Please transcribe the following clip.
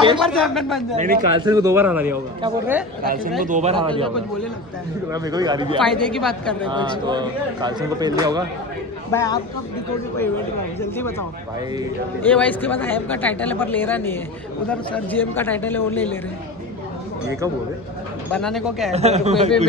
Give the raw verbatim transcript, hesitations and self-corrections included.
एक बार चैंपियन बन जाएगा। नहीं नहीं, कार्लसन को दो बार हरा दिया होगा। क्या बोल रहे हैं? कार्लसन को दो बार हरा दिया होगा। कुछ बोले लगता है। मेरे को भी गाली दिया। फायदे की बात कर रहे हैं। हाँ, तो कार्लसन को पेल दिया होगा। भाई आप कब दिखोगे कोई इवेंट में, जल्दी बताओ। भाई ये भाई इसके बाद I am का टाइटल है पर ले रहा नहीं है, उधर sir G M का टाइटल है वो नहीं ले रहे। ये कब बोल रहे? बनाने को क्या है?